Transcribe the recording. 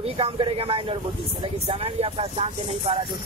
भी काम करेगा माइंड और बुद्धि से, लेकिन समय भी आपका साथ दे नहीं पा रहा।